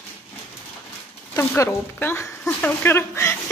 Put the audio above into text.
Там коробка.